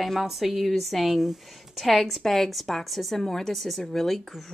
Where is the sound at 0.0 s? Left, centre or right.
Centre.